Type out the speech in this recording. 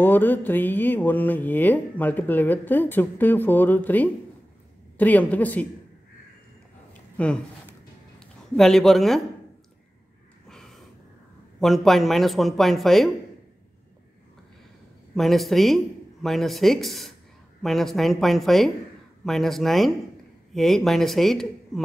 4 3 1 A multiply with shift 4 3 3 அமுத்துங்க C. Value பாருங்கள், 1 point -1.5 -3 -6 -9.5 -9 8 -8.